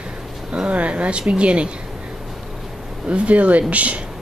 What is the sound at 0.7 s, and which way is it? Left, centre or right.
Speech, right.